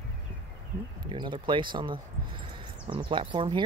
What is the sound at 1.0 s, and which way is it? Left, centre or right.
Speech, centre.